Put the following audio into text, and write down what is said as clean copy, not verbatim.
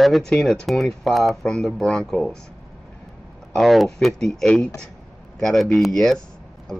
17 of 25 from the Broncos. Oh, 58. Gotta be yes.